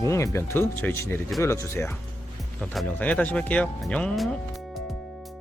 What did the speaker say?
Ambient 저희 진엘이디로 연락주세요. 그럼 다음 영상에 다시 뵐게요. 안녕.